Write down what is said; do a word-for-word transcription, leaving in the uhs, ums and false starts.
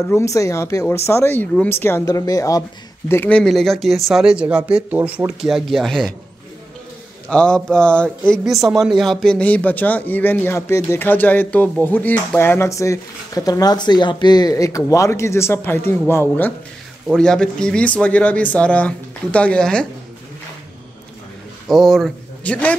Rooms है यहाँ पे और सारे रूम्स के अंदर में आप देखने मिलेगा कि सारे जगह पे तोड़फोड़ किया गया है। आप एक भी सामान यहाँ पे नहीं बचा। इवन यहाँ पे देखा जाए तो बहुत ही भयानक से, खतरनाक से यहाँ पे एक वार की जैसा फाइटिंग हुआ होगा। और यहाँ पे टीवीज वगैरह भी सारा टूटा गया है। और जितने।